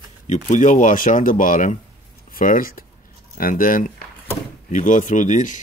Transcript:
You put your washer on the bottom first, and then you go through this.